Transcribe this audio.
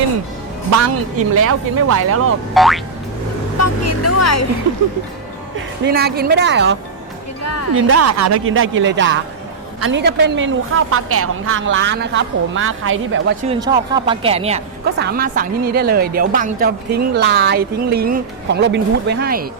นบังอิ่มแล้วกินไม่ไหวแล้วลูก ต้องกินด้วย ลีนากินไม่ได้เหรอ กินได้ กินได้อ่ะถ้ากินได้กินเลยจ้ะ อันนี้จะเป็นเมนูข้าวปลาแกะของทางร้านนะครับผมมาใครที่แบบว่าชื่นชอบข้าวปลาแกะเนี่ย ก็สามารถสั่งที่นี่ได้เลย เดี๋ยวบังจะทิ้งไลน์ทิ้งลิงก์ของโรบินฮูดไว้ให้